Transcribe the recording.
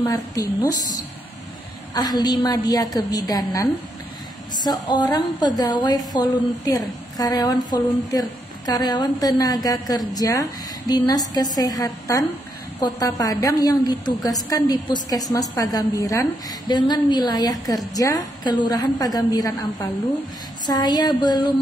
Martinus, ahli media kebidanan, seorang pegawai volunteer, karyawan tenaga kerja Dinas Kesehatan Kota Padang yang ditugaskan di Puskesmas Pagambiran dengan wilayah kerja Kelurahan Pagambiran Ampalu. Saya belum